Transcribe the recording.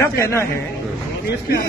कहना है कि।